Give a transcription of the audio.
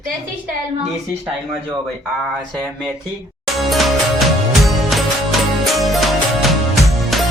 દેશી સ્ટાઇલમાં. દેશી સ્ટાઇલમાં. જો ભાઈ, આ છે મેથી.